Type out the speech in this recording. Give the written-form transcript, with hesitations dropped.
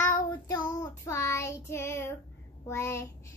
Don't try to wait.